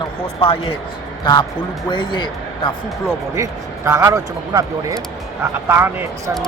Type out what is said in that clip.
Hotspur ရဲ့ဒါဗိုလ်လုပွဲရဲ့ဒါ food blog ပေါ့လေ။ဒါကတော့ကျွန်တော်ခုနပြောတယ်ဒါအသားနဲ့ဆန်။